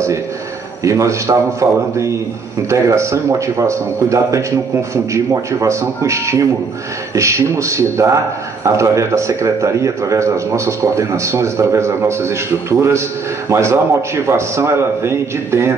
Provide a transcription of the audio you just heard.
E nós estávamos falando em integração e motivação. Cuidado para a gente não confundir motivação com estímulo. Estímulo se dá através da secretaria, através das nossas coordenações, através das nossas estruturas, mas a motivação ela vem de dentro.